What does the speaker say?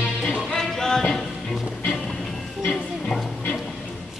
Okay, Judge.